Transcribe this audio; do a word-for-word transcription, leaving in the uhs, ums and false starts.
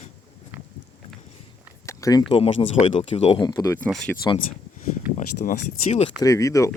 Крім того, можна з гойдалки в довгому подивитися на схід сонця. Бачите, у нас є цілих три відео.